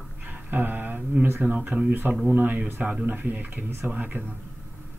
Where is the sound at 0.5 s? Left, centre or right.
Right.